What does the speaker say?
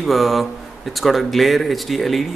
It's got a glare HD LED.